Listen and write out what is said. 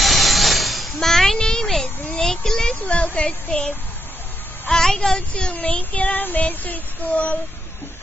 My name is Nicholas Wilkerson. I go to Lincoln Elementary School.